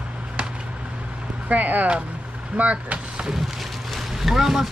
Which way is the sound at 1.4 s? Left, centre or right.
Right.